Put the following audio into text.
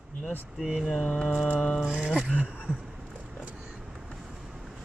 Lustina.